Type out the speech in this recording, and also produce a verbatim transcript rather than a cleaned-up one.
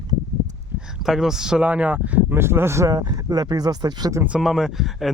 Tak do strzelania myślę, że lepiej zostać przy tym, co mamy.